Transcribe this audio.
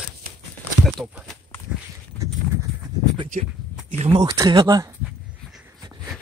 Let op. Een beetje hier omhoog trillen.